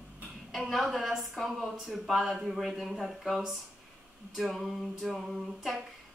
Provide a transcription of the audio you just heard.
And now the last combo to Baladi rhythm that goes dum dum tek.